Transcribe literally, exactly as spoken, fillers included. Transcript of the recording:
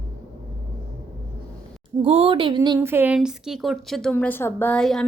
Good evening friends, কী করছো তোমরা সবাই? আমি।